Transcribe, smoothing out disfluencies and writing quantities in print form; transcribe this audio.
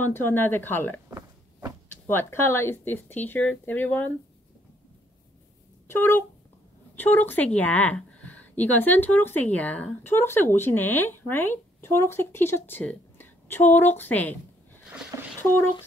On to another color. What color is this t-shirt, everyone? 초록. 초록색이야. 이것은 초록색이야. 초록색 옷이네, right? 초록색 티셔츠. 초록색. 초록.